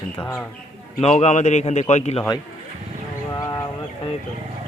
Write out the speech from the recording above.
তো। হ্যাঁ। নওগাঁ আমাদের এখান থেকে কয় কিলো হয়? নওগাঁ অনেকখানি তো।